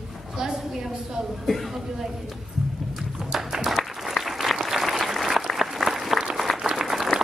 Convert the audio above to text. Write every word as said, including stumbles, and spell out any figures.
Plus, we have a solo. Hope you like it.